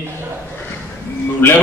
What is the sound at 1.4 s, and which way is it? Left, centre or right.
Speech, left.